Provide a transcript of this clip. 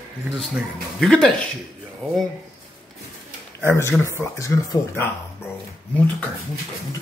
Look at this nigga, man. Look at that shit, yo. It's gonna fall down, bro. Move the car, move the car, move the